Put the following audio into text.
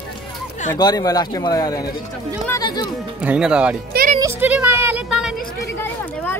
यहाँ गर्मी भयो लास्ट मलाई यार यहाँनिर। जाउँ न त जाउँ। होइन त अगाडि। तेरो निष्ठुरी मायाले तँलाई निष्ठुरी गरे भन्दै।